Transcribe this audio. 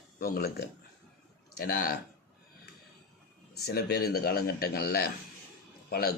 உங்களுக்கு. ஏன்னா சில பேர் இந்த காலகட்டங்களில் பல